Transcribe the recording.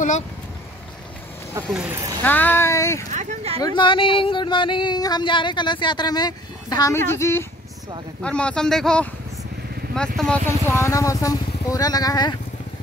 बोलो। Hi, good morning, good morning. हम जा रहे हैं कलश यात्रा में धामी जी की। स्वागत। और मौसम देखो, मस्त मौसम, सुहावना मौसम, कोहरा लगा है।